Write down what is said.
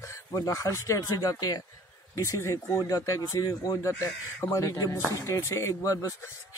वरना हर स्टेट से जाते हैं, किसी से कौन जाता है, किसी से कौन जाता है। हमारी जम्मू स्टेट से एक बार बस।